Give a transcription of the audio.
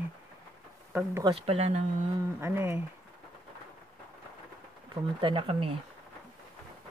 Pagbukas pala ng ano eh, pumunta na kami.